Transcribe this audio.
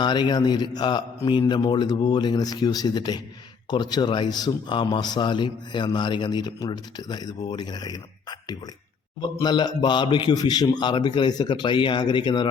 നാരങ്ങാ നീര് ആ മീനിന്റെ മുകളിൽ ഇതുപോലെ ഇങ്ങനെ സ്ക്യൂസ് ചെയ്തിട്ടേ കുറച്ച് റൈസും ആ മസാലയും ആ നാരങ്ങാ നീരും കൂടെ എടുത്തിട്ട് ഇതാ ഇതുപോലെ ഇങ്ങനെ കഴിക്കണം. അടിപൊളി. അപ്പോൾ നല്ല ബാർബിക്യൂ ഫിഷും അറബിക് റൈസൊക്കെ ട്രൈ ചെയ്യാൻ ആഗ്രഹിക്കുന്നവർ.